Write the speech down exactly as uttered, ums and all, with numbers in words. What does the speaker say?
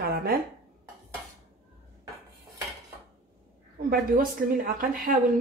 كراميل. ومن بعد بواسطة الملعقه نحاول.